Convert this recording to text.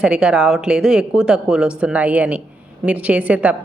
సరిగా రావట్లేదు, ఎక్కువ తక్కువలు వస్తున్నాయి అని. మీరు చేసే తప్పు.